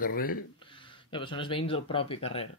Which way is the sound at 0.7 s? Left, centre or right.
Centre.